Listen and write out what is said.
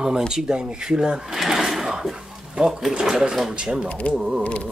Momencik, daj mi chwilę. O kurczę, teraz znowu ciemno.